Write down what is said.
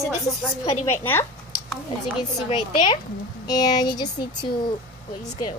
So this is his putty right now, as you can see right there. And you just need to, we're just gonna